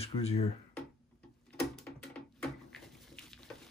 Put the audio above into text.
Screws here.